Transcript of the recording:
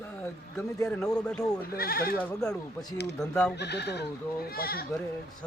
ગમે ત્યારે નવરો બેઠો હોઉં એટલે ઘણી વાર વગાડું, પછી હું ધંધા ઉપર જતો રહું તો પાછું ઘરે.